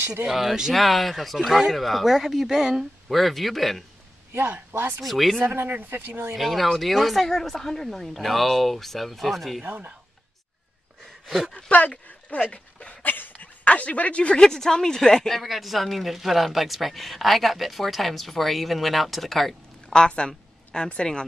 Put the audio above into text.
She did. No, she Yeah, that's what I'm talking about. Where have you been? Where have you been? Yeah, last week. Sweden? $750 million. Hanging out with Elon? Last I heard it was $100 million. No, 750. Oh, no, no, no. Bug, bug. Ashley, what did you forget to tell me today? I forgot to tell Nina to put on bug spray. I got bit 4 times before I even went out to the cart. Awesome. I'm sitting on